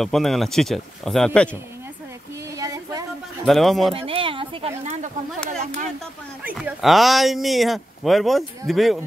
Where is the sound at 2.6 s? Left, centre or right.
Centre.